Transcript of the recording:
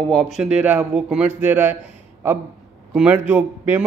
वो ऑप्शन दे रहा है, वो कमेंट्स दे रहा है। अब कमेंट जो पेमेंट।